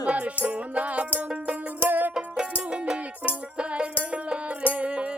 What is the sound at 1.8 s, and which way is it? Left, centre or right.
Music, right.